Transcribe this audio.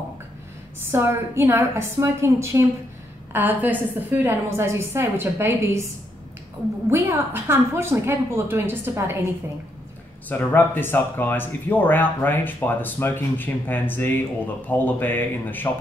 So, you know, a smoking chimp versus the food animals, as you say, which are babies, we are unfortunately capable of doing just about anything. So to wrap this up, guys, if you're outraged by the smoking chimpanzee or the polar bear in the shopping